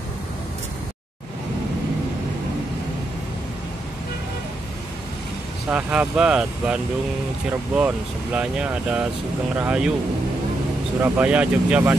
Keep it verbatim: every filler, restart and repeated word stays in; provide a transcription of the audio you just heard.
Sahabat Bandung Cirebon, sebelahnya ada Sugeng Rahayu, Surabaya, Jogja, Bandung.